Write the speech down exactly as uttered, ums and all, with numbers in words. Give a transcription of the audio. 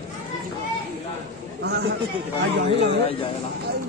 哎呀哎呀！